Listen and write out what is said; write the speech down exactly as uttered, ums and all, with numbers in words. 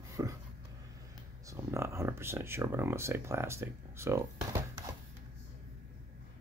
So I'm not a hundred percent sure, but I'm gonna say plastic. So.